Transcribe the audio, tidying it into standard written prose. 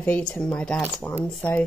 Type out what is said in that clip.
I've eaten my dad's one, so